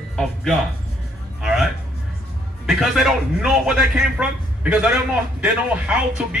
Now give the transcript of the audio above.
Of God. All right? Because they don't know where they came from, because they don't know, they know how to be.